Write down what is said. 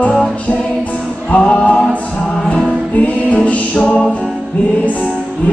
Our time is short. This.